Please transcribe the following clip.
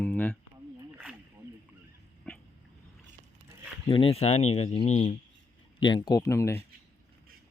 นะ อยู่ในสานี่ก็สิมีเลี้ยงกบนำเด้